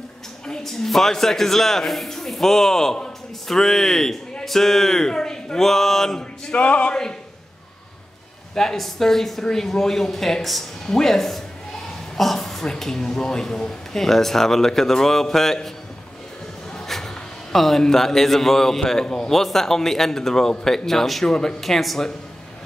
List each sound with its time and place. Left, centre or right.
0.5 s a man's voice: centre
6.5 s speech: left
8.5 s a man's voice: centre
16.7 s a man's voice: centre